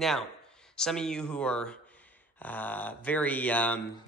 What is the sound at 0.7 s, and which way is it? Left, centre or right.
Speech, centre.